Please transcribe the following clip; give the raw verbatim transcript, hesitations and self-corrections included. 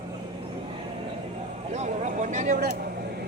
Hello, നമ്മുടെ പൊന്നാനി എവിടെ?